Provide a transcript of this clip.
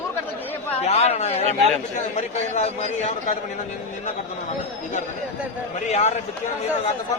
ಮರಿ ಕೈ ಮರಿ ಯಾವ ಕಾಟ ನಿನ್ನ ಕಟ್ತಾನ ನಾನು ಈಗ. ಮರಿ ಯಾರ ಬಿತ್ತಿ.